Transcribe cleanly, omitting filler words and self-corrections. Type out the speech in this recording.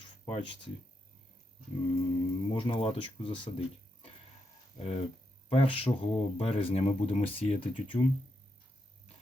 В пачці. Можна латочку засадити. 1 березня ми будемо сіяти тютюн.